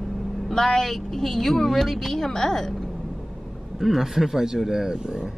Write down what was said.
Like, you would really beat him up. I'm not finna fight your dad, bro.